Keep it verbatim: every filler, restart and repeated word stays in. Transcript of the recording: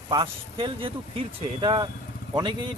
Pass fail যেহেতু ফিরছে, এটা অনেকেই।